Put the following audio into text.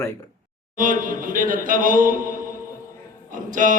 रायगड. आमचे दत्ताभाऊ, आमचा.